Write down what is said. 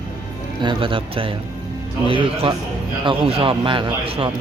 น่าประทับใจครับนี่คือเขาคงชอบมากครับชอบ